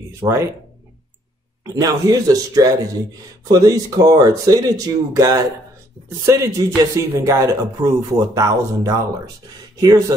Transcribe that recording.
Right? Now, here's a strategy for these cards. Say that you just even got approved for $1,000. Here's a